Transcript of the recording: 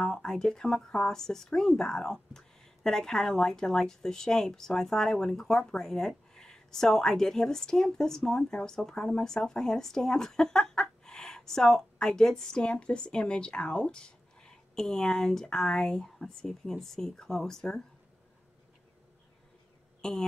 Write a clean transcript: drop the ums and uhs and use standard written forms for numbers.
I did come across this green bottle that I kind of liked. I liked the shape, so I thought I would incorporate it. So I did have a stamp this month. I was so proud of myself I had a stamp. So I did stamp this image out, and let's see if you can see closer.